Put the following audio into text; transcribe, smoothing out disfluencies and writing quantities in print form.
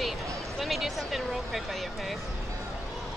Let me do something real quick, buddy, okay?